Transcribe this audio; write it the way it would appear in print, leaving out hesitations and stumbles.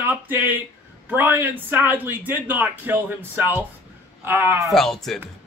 Update. Brian sadly did not kill himself. Felted.